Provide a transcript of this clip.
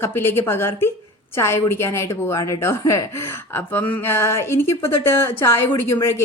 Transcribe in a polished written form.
കപ്പിലേക്ക് പകർത്തി ചായ കുടിക്കാനായിട്ട് പോവാണ് കേട്ടോ. അപ്പം എനിക്കിപ്പോൾ തൊട്ട് ചായ കുടിക്കുമ്പോഴൊക്കെ.